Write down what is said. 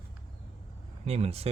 นี่เหมือนเสื้อ